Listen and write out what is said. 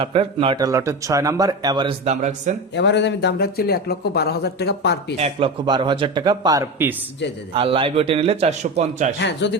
আপনার 9টা লটের 6 number, average দাম রাখছেন? এভারেজ আমি দাম রাখছি 1,12,000 টাকা পার পিস। 1,12,000 টাকা পার পিস। জি। আর লাইভ ওয়েটে নিলে 450। হ্যাঁ, যদি।